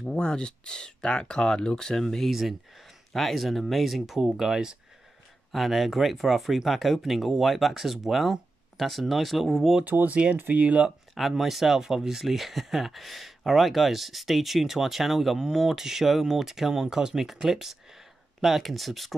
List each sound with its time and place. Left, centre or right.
0.0 s speech: centre
10.0 s speech: right
11.1 s speech: centre